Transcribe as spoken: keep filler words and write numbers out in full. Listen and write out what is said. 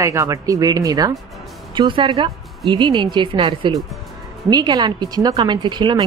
కాబట్టి వేడి మీద. చూసారుగా, ఇవి నేను చేసిన అరిసెలు. మీకు ఎలా అనిపించిందో కమెంట్ సెక్షన్లో.